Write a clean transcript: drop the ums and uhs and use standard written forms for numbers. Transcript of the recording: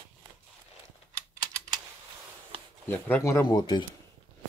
Диафрагма работает.